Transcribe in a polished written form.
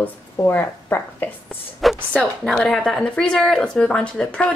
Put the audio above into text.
For breakfast. So now that I have that in the freezer, let's move on to the